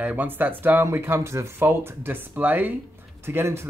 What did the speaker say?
Okay, once that's done, we come to default display. To get into